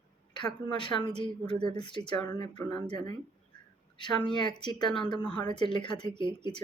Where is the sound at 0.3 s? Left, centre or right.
Centre.